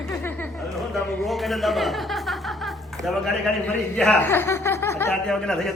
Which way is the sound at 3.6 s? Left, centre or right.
Centre.